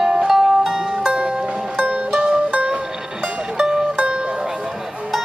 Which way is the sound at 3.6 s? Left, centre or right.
Right.